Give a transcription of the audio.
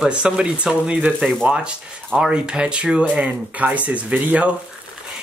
But somebody told me that they watched Ari Petru and Kaisa's video.